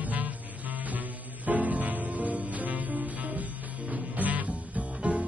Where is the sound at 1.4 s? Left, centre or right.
Right.